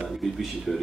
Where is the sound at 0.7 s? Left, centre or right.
Centre.